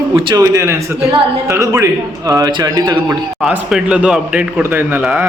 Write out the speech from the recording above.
ಹುಚ್ಚ ಹೋಗಿದ್ದೇನೆ ಅನ್ಸುತ್ತೆ. ತೆಗೆದ್ಬಿಡಿ, ಚಡ್ಡಿ ತೆಗೆದ್ಬಿಡಿ. ಹಾಸ್ಪಿಟ್ಲದು ಅಪ್ಡೇಟ್ ಕೊಡ್ತಾ ಇದ್ನಲ್ಲ.